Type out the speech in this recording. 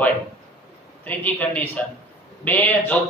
હોય. ત્રીજી કન્ડિશન, બે જૂથ.